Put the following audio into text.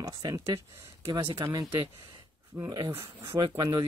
Center, que básicamente fue cuando